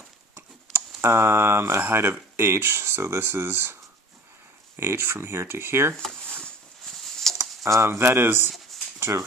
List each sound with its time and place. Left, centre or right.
0.7 s speech: right
4.7 s speech: right
7.3 s a sound: centre
7.6 s speech: right